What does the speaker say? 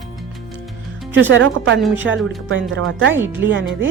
చూసారా, ఒక 10 నిమిషాలు ఉడికిపోయిన తర్వాత ఇడ్లీ అనేది